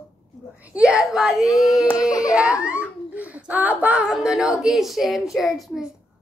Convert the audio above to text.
Yes बाजी, आप हम दोनों की सेम शर्ट्स में।